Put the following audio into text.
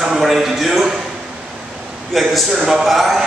Tell me what I need to do. You like the sternum up high.